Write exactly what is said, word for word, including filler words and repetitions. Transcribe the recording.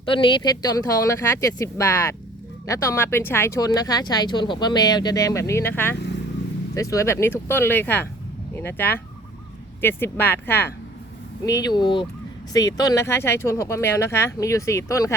ต้นนี้เพชรจอมทองนะคะเจ็ดสิบบาท แล้วต่อมาเป็นชายชนนะคะ ชายชนของป้าแมวจะแดงแบบนี้นะคะ สวยๆแบบนี้ทุกต้นเลยค่ะ นี่นะจ๊ะ เจ็ดสิบบาทค่ะ มีอยู่สี่ต้นนะคะ ชายชนของป้าแมวนะคะ มีอยู่สี่ต้นค่ะ